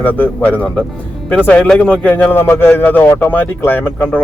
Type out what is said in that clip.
ഇതിനകത്ത് വരുന്നുണ്ട്. പിന്നെ സൈഡിലേക്ക് നോക്കി കഴിഞ്ഞാൽ നമുക്ക് ഇതിനകത്ത് automatic climate control.